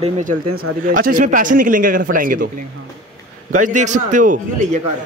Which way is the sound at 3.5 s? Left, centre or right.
Right.